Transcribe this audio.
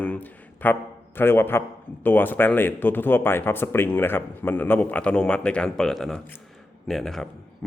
พับเขาเรียกว่าพับตัวสแตนเลสตัวทั่วๆไปพับสปริงนะครับ มันระบบอัตโนมัติในการเปิดอะเนาะ เนี่ยนะครับ